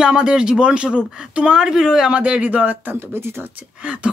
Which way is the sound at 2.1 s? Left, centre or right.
Right.